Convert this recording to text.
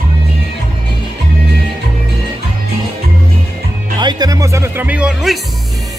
Ahí tenemos a nuestro amigo Luis.